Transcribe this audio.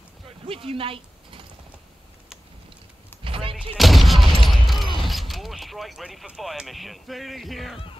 With you, mate. Friendly sentry online. Mortar strike ready for fire mission. Fading here.